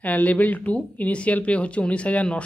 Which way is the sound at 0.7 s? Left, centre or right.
Left.